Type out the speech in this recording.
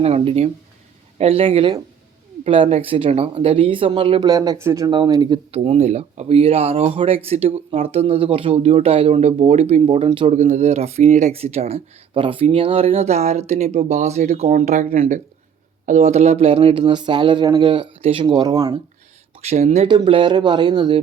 Continue, അല്ലെങ്കിൽ പ്ലെയറിന്റെ exit ഉണ്ടാവും. എന്തായാലും ഈ സമ്മറിൽ പ്ലെയറിന്റെ എക്സിറ്റ് ഉണ്ടാവുമെന്ന് എനിക്ക് തോന്നുന്നില്ല. അപ്പോൾ ഈ ഒരു അറോഹോയുടെ എക്സിറ്റ് നടത്തുന്നത് കുറച്ച് ബുദ്ധിമുട്ടായതുകൊണ്ട് ബോർഡ് ഇപ്പോൾ ഇമ്പോർട്ടൻസ് കൊടുക്കുന്നത് റഫീനിയുടെ എക്സിറ്റാണ്. അപ്പോൾ റഫീനിയ എന്ന് പറയുന്ന താരത്തിന് ഇപ്പോൾ ബാഴ്സയായിട്ട് കോൺട്രാക്റ്റ് ഉണ്ട്. അതുമാത്രമല്ല പ്ലെയറിന് കിട്ടുന്ന സാലറി ആണെങ്കിൽ അത്യാവശ്യം കുറവാണ്. പക്ഷേ എന്നിട്ടും പ്ലെയർ പറയുന്നത്